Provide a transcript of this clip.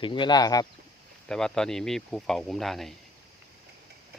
ถึงเวลาครับ แต่ว่าตอนนี้มีผู้เฝ้าขุมทานให้